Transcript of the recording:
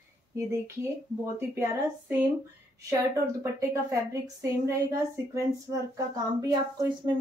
ये देखिए बहुत ही प्यारा सेम शर्ट और दुपट्टे का फैब्रिक सेम रहेगा। सीक्वेंस वर्क का काम भी आपको इसमें।